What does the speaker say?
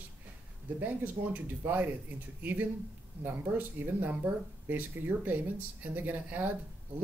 The bank is going to divide it into even numbers, even number, basically your payments, and they're going to add a